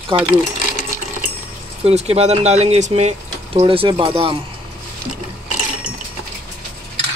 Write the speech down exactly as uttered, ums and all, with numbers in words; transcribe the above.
काजू। फिर उसके बाद हम डालेंगे इसमें थोड़े से बादाम।